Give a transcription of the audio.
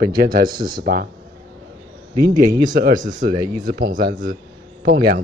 本钱才48，0.1是24嘞，一只碰三只，碰两。